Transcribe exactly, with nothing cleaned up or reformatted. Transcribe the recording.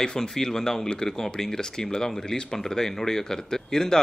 IPhone feel வந்து அவங்களுக்கு இருக்கும் அப்படிங்கிற ஸ்கீமில் தான் அவங்க ரிலீஸ் பண்ணுறதா என்னுடைய கருத்து. இருந்தாலும்.